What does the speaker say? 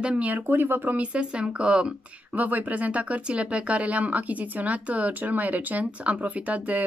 De miercuri vă promisesem că vă voi prezenta cărțile pe care le-am achiziționat cel mai recent. Am profitat de